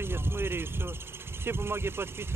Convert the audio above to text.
С мэрией, все бумаги подписаны.